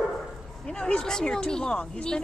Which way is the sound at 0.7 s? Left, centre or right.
Centre.